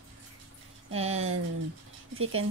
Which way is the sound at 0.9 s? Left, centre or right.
Centre.